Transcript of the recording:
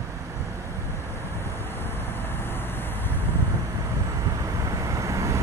(no speech)